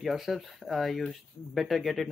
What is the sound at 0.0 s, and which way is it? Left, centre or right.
Speech, centre.